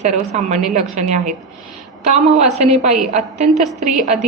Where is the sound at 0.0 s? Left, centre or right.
Right.